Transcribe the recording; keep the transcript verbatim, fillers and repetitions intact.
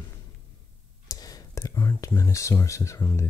There aren't many sources from this.